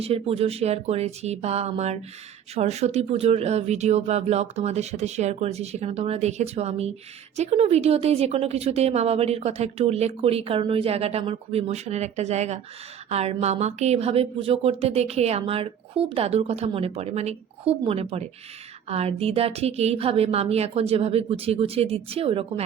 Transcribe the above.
পুজো share করেছি বা আমার সরস্বতী পুজোর ভিডিও বা ব্লগ তোমাদের সাথে শেয়ার করেছি, সেখানে তোমরা দেখেছো আমি যে কোনো ভিডিওতে যে কোনো কিছুতে মামা বাড়ির কথা একটু উল্লেখ করি, কারণ ওই জায়গাটা আমার খুব ইমোশনের একটা জায়গা। আর মামাকে এভাবে পুজো করতে দেখে আমার খুব দাদুর কথা মনে পড়ে, মানে খুব মনে পড়ে। আর দিদা ঠিক এইভাবে মামি এখন যেভাবে গুছিয়ে গুছিয়ে দিচ্ছে ওই রকম।